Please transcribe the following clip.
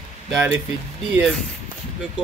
Daddy fi days. Look.